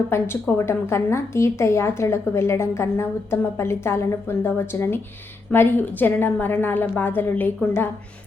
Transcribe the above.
పంచుకోవటం కన్నా, తీర్థయాత్రలకు వెళ్ళడం కన్నా ఉత్తమ ఫలితాలను పొందవచ్చునని మరియు జనన మరణాల బాధలు లేకుండా.